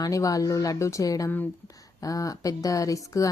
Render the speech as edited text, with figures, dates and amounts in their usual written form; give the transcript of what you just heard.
రాని వాళ్ళు లడ్డు చేయడం పెద్ద రిస్క్.